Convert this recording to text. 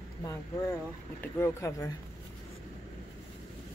My grill with the grill cover.